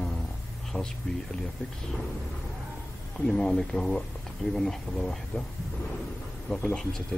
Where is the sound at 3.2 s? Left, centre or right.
Centre.